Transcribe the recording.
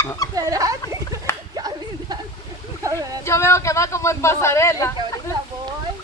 Espérate, caminando. Yo veo que va como en pasarela. No, es que ahorita voy.